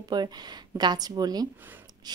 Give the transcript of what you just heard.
গাছ বলি।